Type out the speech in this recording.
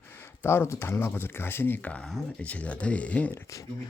따로 또 달라고 저렇게 하시니까 이 제자들이 이렇게.